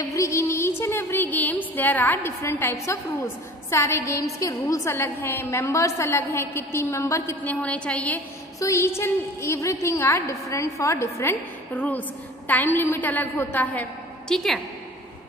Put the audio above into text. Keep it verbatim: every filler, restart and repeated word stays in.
Every in each and every games there are different types of rules. सारे games के rules अलग हैं, members अलग हैं कि टीम मेंबर कितने होने चाहिए। So each and everything are different for different rules. Time limit अलग होता है, ठीक है।